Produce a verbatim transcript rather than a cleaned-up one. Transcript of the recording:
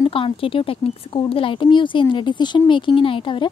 Quantitative techniques കൂടുതലായിട്ടും use ചെയ്യുന്നുണ്ട്. Decision മേക്കിങ്ങിനായിട്ട് അവർ.